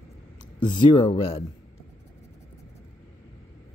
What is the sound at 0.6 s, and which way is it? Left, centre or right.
Speech, centre.